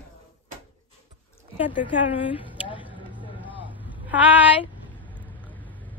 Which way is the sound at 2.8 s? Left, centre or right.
Centre.